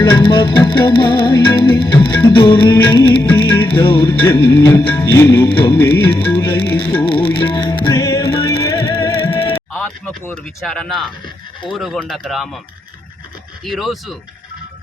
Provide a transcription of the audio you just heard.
మకుటమాయని దుర్నీతి దౌర్జన్యం ఇనుప మేకులైపోయి ప్రేమయే. ఆత్మకూరు విచారణ, ఊరుగొండ గ్రామం. ఈరోజు